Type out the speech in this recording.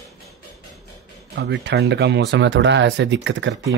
अभी ठंड का मौसम है, थोड़ा ऐसे दिक्कत करती है।